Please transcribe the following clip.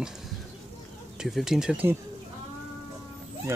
2:15:15? Yeah.